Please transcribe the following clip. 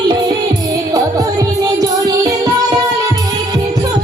কত ঋণে জড়িয়ে দয়াল রেখেছো।